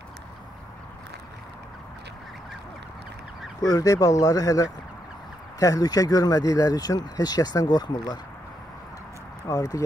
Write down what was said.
Bu ördək balaları hələ təhlükə görmədikləri üçün heç kəsdən qorxmurlar. Ardı.